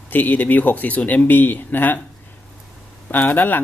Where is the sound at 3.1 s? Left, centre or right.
Left.